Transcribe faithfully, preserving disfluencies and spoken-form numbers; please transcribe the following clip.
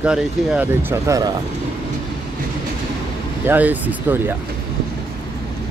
Carejea de chatarra. Ya es historia.